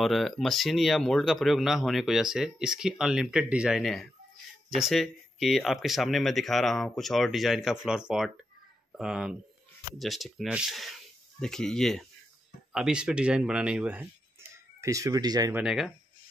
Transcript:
और मशीन या मोल्ड का प्रयोग ना होने की वजह से इसकी अनलिमिटेड डिज़ाइनें हैं। जैसे कि आपके सामने मैं दिखा रहा हूँ कुछ और डिज़ाइन का flower pot. Just एक मिनट, देखिए ये अभी इस पर डिज़ाइन बना नहीं हुआ है, फिर इस पर भी डिज़ाइन बनेगा।